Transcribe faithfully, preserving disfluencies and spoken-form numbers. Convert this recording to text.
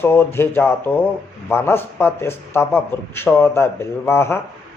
సోధిజాతో వనస్పతిస్తవ వృక్షోద బిల్వః.